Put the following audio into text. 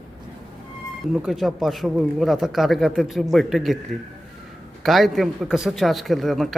निवडणुकीच्या पार्श्वभूमीवर आता कार्यकर्त्यांची बैठक घेतली, काय नेमकं कसं चार्ज केलं त्यांना?